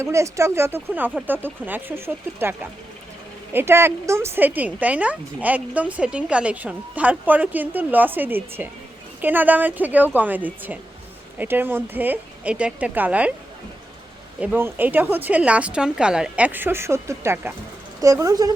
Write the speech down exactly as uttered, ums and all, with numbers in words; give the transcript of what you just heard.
এগুলো স্টক যতক্ষণ, অফার ততক্ষণ, একশো সত্তর টাকা। এটা একদম সেটিং, তাই না? একদম সেটিং কালেকশন, তারপরও কিন্তু লসে দিচ্ছে, কেনা দামের থেকেও কমে দিচ্ছে। এটার মধ্যে এটা একটা কালার এবং এটা হচ্ছে last on colour, একশো সত্তর টাকা। তো এগুলোর জন্য।